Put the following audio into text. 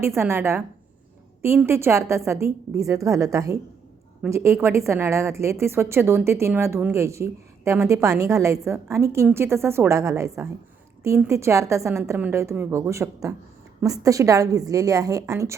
चणा डाळ 3 ते 4 तास आधी भिजत घालत आहे. म्हणजे 1 वाटी चणा डाळ घातले, ती स्वच्छ 2 ते 3 वेळा धुवून घ्यायची. त्यामध्ये पाणी घालायचं आणि किंचित असा सोडा घालायचा आहे. 3 ते 4 तासानंतर मंडळी तुम्ही बघू शकता मस्त अशी डाळ भिजलेली आहे आणि.